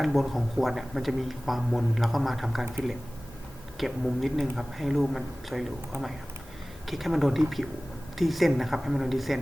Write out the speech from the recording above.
านบนของขวดเนี่ยมันจะมีความมนแล้วก็มาทำการ fillet เก็บมุมนิดนึงครับ ให้รูปมันสวยหรูเข้าใหม่ครับ คลิกให้มันโดนที่ผิวที่เส้นนะครับ ให้มันโดนที่เส้น